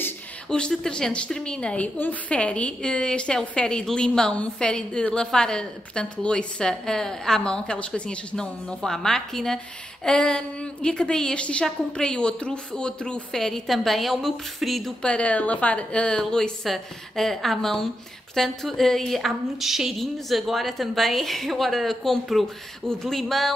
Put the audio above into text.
Os detergentes, terminei um Fairy, este é o Fairy de limão, um Fairy de lavar, portanto, louça à mão, aquelas coisinhas que não vão à máquina. E acabei este e já comprei outro Fairy também, é o meu preferido para lavar a louça à mão. Portanto, há muitos cheirinhos agora também, eu agora compro o de limão.